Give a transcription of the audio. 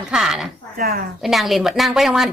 ค้านะ จ้า ไปนั่งเล่น นั่งไปนั่งมา